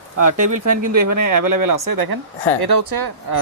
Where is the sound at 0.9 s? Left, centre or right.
Right.